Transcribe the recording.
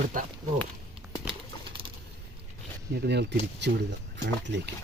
ഓ, ഞങ്ങൾ തിരിച്ചു വിടുക വെള്ളത്തിലേക്ക്.